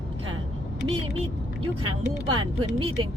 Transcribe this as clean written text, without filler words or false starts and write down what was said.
ค่ะ มีอยู่ข้างหมู่บ้านเพิ่นมีตั้ง